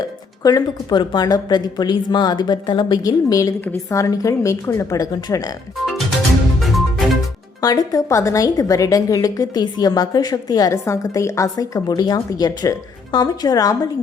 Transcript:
கொழும்புக்கு பொறுப்பான பிரதி போலீஸ் மா அதிபர் தலைமையில் மேலதிக விசாரணைகள் மேற்கொள்ளப்படுகின்றன. அடுத்த 15 வருடங்களுக்கு தேசிய மக்கள் சக்தி அரசாங்கத்தை அசைக்க முடியாது என்று அமைச்சர் ராமலிங்கம்.